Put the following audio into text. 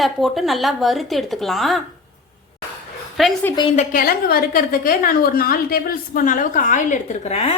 போட்டு நல்லா வறுத்து எடுத்துக்கலாம். ஃப்ரெண்ட்ஸ், இப்போ இந்த கிழங்கு வறுக்கிறதுக்கு நான் ஒரு 4 டேபிள் ஸ்பூன் அளவுக்கு ஆயில் எடுத்துருக்கிறேன்.